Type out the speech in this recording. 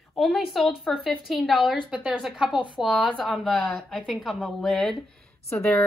Only sold for $15, but there's a couple flaws on the, I think on the lid. So